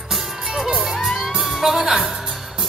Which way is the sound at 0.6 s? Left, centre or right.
Centre.